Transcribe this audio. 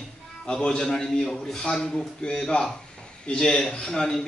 아버지 하나님이여, 우리 한국교회가 이제 하나님.